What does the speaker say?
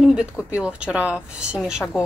Любит, купила вчера в 7 шагов.